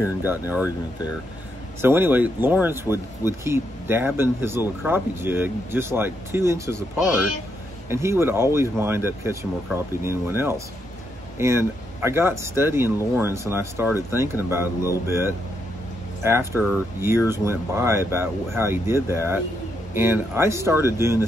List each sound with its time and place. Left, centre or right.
0.0 s speech: centre
1.8 s speech: centre
7.9 s speech: centre